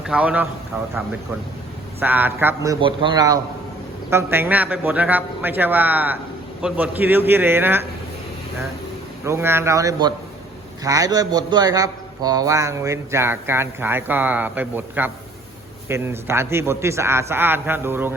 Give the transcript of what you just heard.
เขาเนาะเขาทำเป็นคนสะอาดครับ มือบดของเรา ต้องแต่งหน้าไปบดนะครับ ไม่ใช่ว่าคนบดขี้ริ้วขี้เรนะฮะ นะโรงงานเราในบด ขายด้วยบดด้วยครับ พอว่างเว้นจากการขายก็ไปบดครับ เป็นสถานที่บดที่สะอาดสะอ้านครับดูโรง